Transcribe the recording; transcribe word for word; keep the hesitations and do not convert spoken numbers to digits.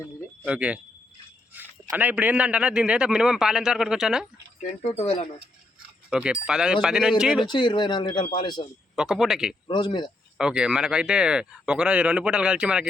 ఇది. ఓకే అన్న, ఇప్పుడు ఏంటంటే దీని అయితే మినిమం పాలు ఎంత వరకు పెట్టుకోవచ్చా? Ten to twelve అన్న. ఓకే, పది పది నుంచి నుంచి ఇరవై నాలుగు లీటర్లు పాలు ఇస్తాను. ఒక పూటకి? రోజు మీద. ఓకే, మనకైతే ఒకరోజు రెండు పూటలు కలిసి మనకి.